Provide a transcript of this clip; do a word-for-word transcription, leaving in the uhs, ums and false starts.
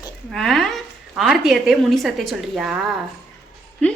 ஆ, ஆர்த்தி அத்தே முனிசத்தே சொல்றியா? ம்.